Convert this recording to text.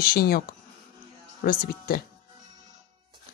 İşin yok. Burası bitti.